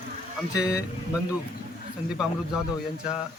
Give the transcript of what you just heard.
आमचे बंधू संदीप अमृत जाधव यांच्या.